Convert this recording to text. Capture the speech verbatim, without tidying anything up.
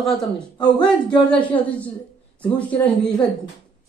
خاطرني أو كانت قال شي تقول كران بيفد.